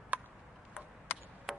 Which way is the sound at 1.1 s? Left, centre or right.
Left.